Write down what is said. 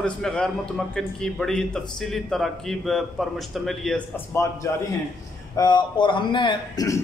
इसमें गैर मुतमक्किन की बड़ी ही तफसीली तराकीब पर मुश्तमिल ये असबाक जारी हैं और हमने।